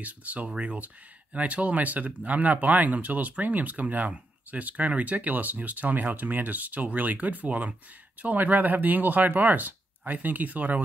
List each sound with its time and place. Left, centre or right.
0.0 s speech: right